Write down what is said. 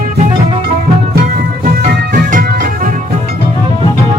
(no speech)